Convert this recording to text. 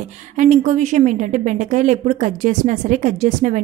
and ఇంకో విషయం ఏంటంటే బెండకాయలు ఎప్పుడు కట్ చేసినా సరే కట్ చేసిన